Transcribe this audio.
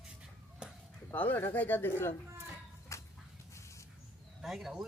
ভালো একটা কায়দা দেখলাম।